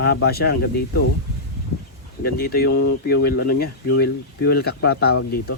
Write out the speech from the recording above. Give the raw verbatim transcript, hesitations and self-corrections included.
Mahaba siya hanggang dito. Hanggang dito yung fuel ano niya, fuel fuel cock pa tawag dito.